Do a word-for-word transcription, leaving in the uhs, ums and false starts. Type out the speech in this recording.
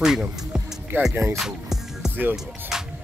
Freedom, you gotta gain some resilience.